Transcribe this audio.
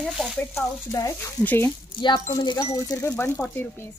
है pocket pouch bag जी, ये आपको मिलेगा होलसेल पे 140 रुपीज।